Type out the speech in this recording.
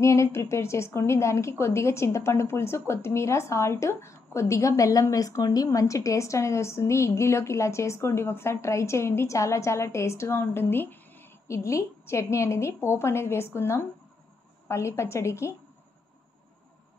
అనేది ప్రిపేర్ చేసుకోండి. దానికి కొద్దిగా చింతపండు పులుసు, కొత్తిమీర, సాల్ట్, కొద్దిగా బెల్లం వేసుకోండి. మంచి టేస్ట్ అనేది వస్తుంది. ఇడ్లీలోకి ఇలా చేసుకోండి, ఒకసారి ట్రై చేయండి, చాలా చాలా టేస్ట్గా ఉంటుంది ఇడ్లీ చట్నీ అనేది. పోపు అనేది వేసుకుందాం పల్లి పచ్చడికి.